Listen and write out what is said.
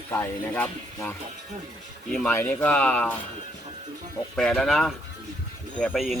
ไก่นะครับนะ ปีใหม่นี้ก็68แล้วนะ แก่ไปอีก